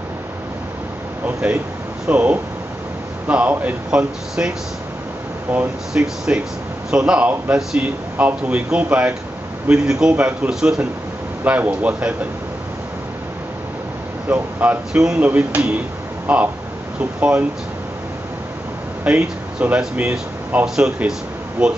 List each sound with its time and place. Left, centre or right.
1.2 s speech: right
5.5 s a man's voice: centre
10.5 s a man's voice: centre
11.4 s speech: right
14.3 s speech: right
14.9 s a man's voice: centre
15.1 s a man's voice: centre
19.0 s a man's voice: centre